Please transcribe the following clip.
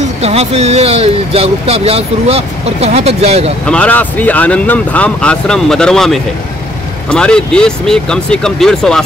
कहाँ से ये जागरूकता अभियान शुरू हुआ और कहाँ तक जाएगा? हमारा श्री आनंदम धाम आश्रम मदरवा में है। हमारे देश में कम से कम 150।